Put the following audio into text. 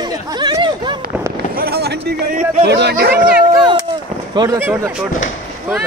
छोड़ दो आंटी, छोड़ दो छोड़ दो छोड़ दो छोड़ दो।